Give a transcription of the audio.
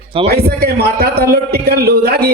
పైసకే మా తాత లొట్టి కళ్ళు దాగి.